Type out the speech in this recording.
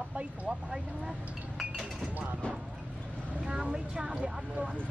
3គ្រាប់ហើយហ្នឹងណា ឆាមីឆាវាអត់ទាន់។